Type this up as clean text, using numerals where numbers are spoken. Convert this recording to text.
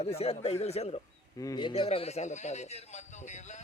அது சேர்ந்து இதில் சேர்ந்துடும். 8 ஏக்கரா கூட சேர்ந்தது தான் அது.